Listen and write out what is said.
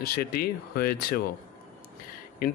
সেটি হয়েছেও। কিন্তু।